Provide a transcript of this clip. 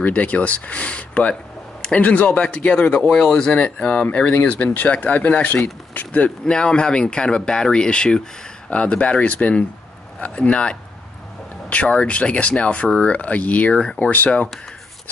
Ridiculous. But engine's all back together. The oil is in it. Everything has been checked. I've been actually, now I'm having kind of a battery issue. The battery's been not charged, I guess, now for a year or so.